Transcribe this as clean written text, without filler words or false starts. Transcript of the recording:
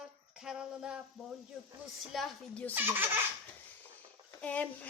Kanalına boncuklu silah videosu geliyor.